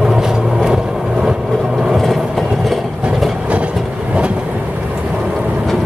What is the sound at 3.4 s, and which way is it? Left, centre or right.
Train, right.